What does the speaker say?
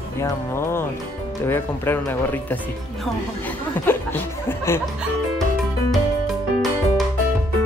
Mi amor, te voy a comprar una gorrita así. No.